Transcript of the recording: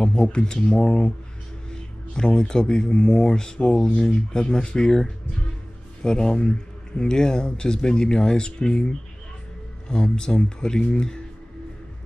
I'm hoping tomorrow I don't wake up even more swollen. That's my fear. But yeah, I've just been eating ice cream, some pudding.